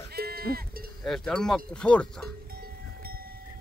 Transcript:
Astea numai cu forța.